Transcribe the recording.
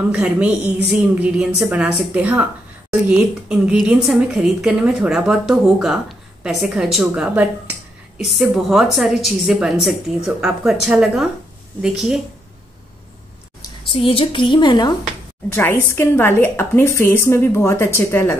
हम घर में इजी इंग्रेडिएंट से बना सकते हैं। हाँ, तो ये इंग्रेडिएंट्स हमें खरीद करने में थोड़ा बहुत तो होगा, पैसे खर्च होगा, बट इससे बहुत सारी चीज़ें बन सकती हैं। तो आपको अच्छा लगा देखिए। सो ये जो क्रीम है ना, ड्राई स्किन वाले अपने फेस में भी बहुत अच्छे तरह लगा।